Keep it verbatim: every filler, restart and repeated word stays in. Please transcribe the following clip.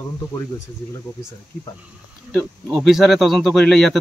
তদন্ত কৰি গৈছে যিবিলাক অফিচাৰে, কি পালে? অফিচাৰে তদন্ত কৰিলে ইয়াতে।